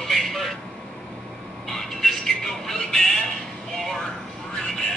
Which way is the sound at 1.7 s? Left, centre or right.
Centre.